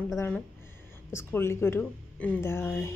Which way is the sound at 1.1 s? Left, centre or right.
Left.